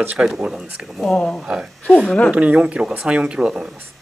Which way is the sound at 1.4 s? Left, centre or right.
Centre.